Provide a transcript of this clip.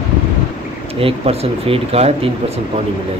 1% feed खाए, 3% पानी मिले।